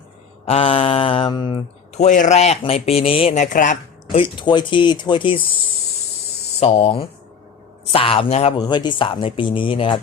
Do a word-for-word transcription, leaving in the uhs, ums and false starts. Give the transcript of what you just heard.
อ่าถ้วยแรกในปีนี้นะครับเอ้ยถ้วยที่ถ้วยที่ สอง สามนะครับผมถ้วยที่ สาม ในปีนี้นะครับ